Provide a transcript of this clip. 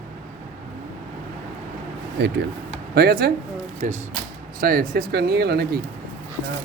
এই 12 হয়ে গেছে, শেষ। শেষ করে নিয়ে গেল নাকি?